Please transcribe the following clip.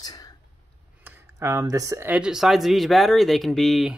This edge sides of each battery, they can be